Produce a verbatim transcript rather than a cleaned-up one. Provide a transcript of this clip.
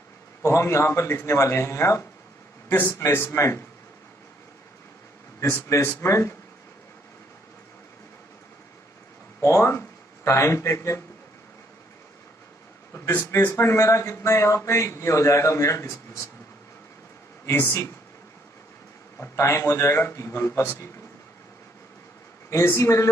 तो हम यहां पर लिखने वाले हैं अब displacement, displacement upon time taken. तो डिस्प्लेसमेंट मेरा कितना है यहाँ पे, ये हो जाएगा मेरा डिस्प्लेसमेंट एसी और टाइम हो जाएगा T one plus T two. A C मेरे लिए।